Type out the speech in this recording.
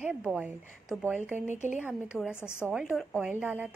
है बॉयल। तो बॉयल करने के लिए हमने थोड़ा सा सॉल्ट और ऑयल डाला।